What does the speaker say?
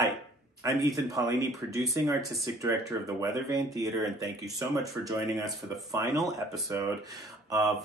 Hi, I'm Ethan Paulini, producing artistic director of the Weathervane Theater, and thank you so much for joining us for the final episode of